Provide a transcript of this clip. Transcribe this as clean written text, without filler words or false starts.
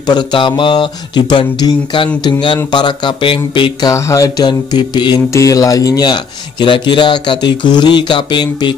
Pertama dibandingkan dengan para KPM PKH dan BPNT lainnya. Kira-kira kategori KPM